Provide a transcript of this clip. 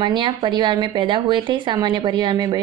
परिवार में पैदा हुए थे, सामान्य परिवार में।